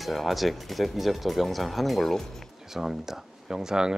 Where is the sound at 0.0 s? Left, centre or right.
Centre.